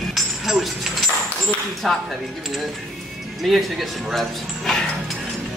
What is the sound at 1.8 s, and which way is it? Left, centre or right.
Speech, centre.